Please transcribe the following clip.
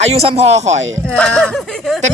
อายุส่ำพ่อข่อย เออ แต่